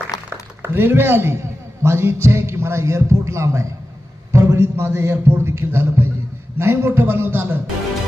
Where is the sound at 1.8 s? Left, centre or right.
Right.